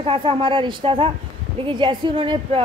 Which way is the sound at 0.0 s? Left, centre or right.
Right.